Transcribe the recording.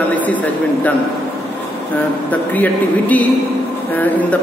Analysis has been done. The creativity in the